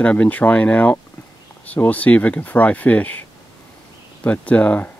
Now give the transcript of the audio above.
That I've been trying out, so we'll see if it can fry fish. But